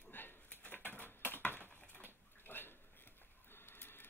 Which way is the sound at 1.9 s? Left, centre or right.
Left.